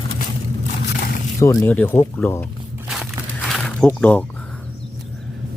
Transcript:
โซนนี้เดี๋ยวหกดอก หกดอก